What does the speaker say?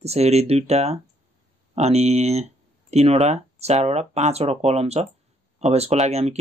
त्यसै गरी दुईटा अनि तीनवटा, चारवटा, पाँचवटा कलम छ। अब यसको लागि हामी के